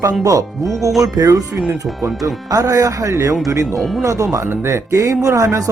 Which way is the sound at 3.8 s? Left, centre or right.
Centre.